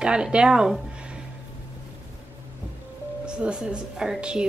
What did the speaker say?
Got it down. So this is RQ.